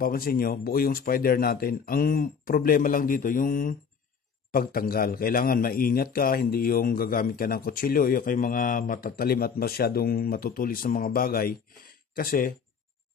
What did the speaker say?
Papansin nyo, buo yung spider natin. Ang problema lang dito, yung pagtanggal. Kailangan maingat ka, hindi yung gagamit ka ng kutsilyo, yung kay mga matatalim at masyadong matutulis na mga bagay. Kasi